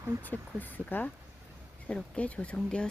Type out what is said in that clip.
산책 코스가 새롭게 조성되었습니다.